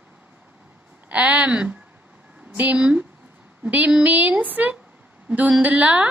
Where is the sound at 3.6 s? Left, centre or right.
Centre.